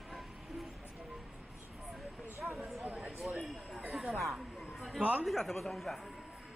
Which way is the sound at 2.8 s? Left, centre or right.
Right.